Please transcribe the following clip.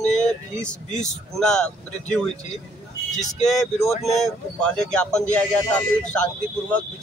में फीस 20 गुना वृद्धि हुई थी, जिसके विरोध में पहले ज्ञापन दिया गया था, फिर शांतिपूर्वक।